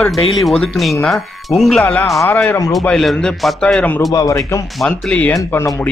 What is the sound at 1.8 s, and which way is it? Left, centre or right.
Speech, centre.